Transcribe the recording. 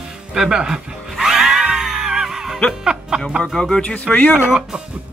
No more go-go juice for you.